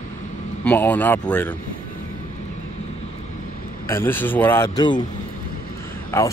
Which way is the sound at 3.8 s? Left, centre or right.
Centre.